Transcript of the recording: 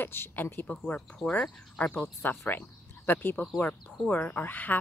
Rich and people who are poor are both suffering, but people who are poor are